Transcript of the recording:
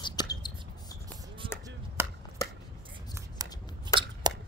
402.